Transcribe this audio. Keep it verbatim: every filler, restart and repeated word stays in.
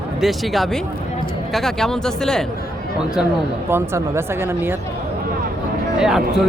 দেশি গাভী। কাকা কেমন চাচ্ছিলেন? পঞ্চান্ন হাজার। পঞ্চান্ন। বেচা কেনা নিয়ত? এই আটচল্লিশ।